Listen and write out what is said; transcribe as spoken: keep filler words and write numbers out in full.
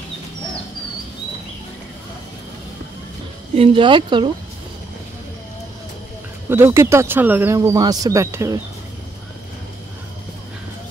Enjoy करो। वो देखो कितना अच्छा लग रहे हैं वो वहां से बैठे हुए।